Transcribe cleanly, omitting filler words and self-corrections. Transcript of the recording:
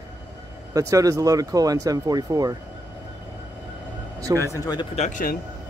But so does the loaded coal N744. So you guys enjoy the production.